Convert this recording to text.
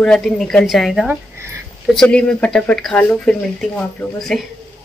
पूरा दिन निकल जाएगा। तो चलिए मैं फटाफट खा लूँ, फिर मिलती हूँ आप लोगों से।